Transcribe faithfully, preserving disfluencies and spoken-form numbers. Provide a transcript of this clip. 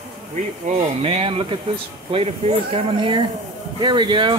We, oh man, look at this plate of food coming here. Here we go.